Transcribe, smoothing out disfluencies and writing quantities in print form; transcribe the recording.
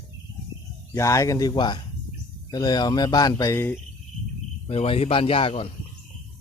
ย้ายกันดีกว่า ก็เลยเอาแม่บ้านไปไว้ที่บ้านย่าก่อน